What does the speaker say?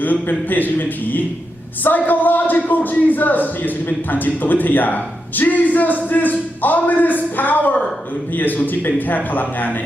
รือเป็นพระเยซูที่เป็นผี Psychological Jesus. พระเยซูที่เป็นทางจิตวิทยา Jesus, this ominous power. หรือเป็นพระเยซูที่เป็นแค่พลังงานใน